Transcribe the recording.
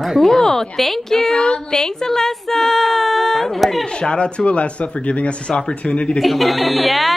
Cool. Yeah. Thank you. No problem. Thanks, Alessa. By the way, shout out to Alessa for giving us this opportunity to come out here.